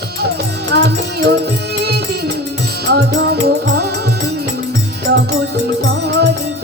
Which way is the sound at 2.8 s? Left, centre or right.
Right.